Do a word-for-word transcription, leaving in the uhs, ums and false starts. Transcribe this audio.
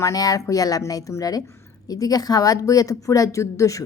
মানে আর কইয়া লাভ নাই তোমরা রে। এদিকে খাওয়াত বইয়া তো পুরা যুদ্ধ শুরু।